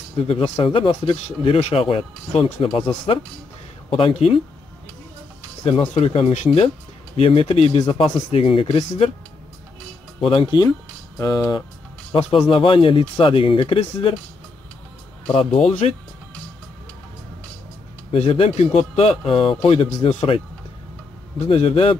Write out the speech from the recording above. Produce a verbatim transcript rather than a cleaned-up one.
Деп жазсаңыздар, настройка дереу шыға қояды. Соның үстіне басасыздар. Одан кейін сіздер настройканың ішінде «Биометрия и безопасность» дегенге кіресіздер. Одан кейін ә, «Распознавание лица» дегенге кіресіздер. Продолжить. Мына жерден пин кодты ә, қой деп бізден сұрайды. Біз мына жерде.